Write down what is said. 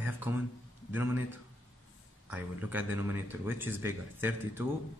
Have common denominator. I will look at the numerator, which is bigger, 32.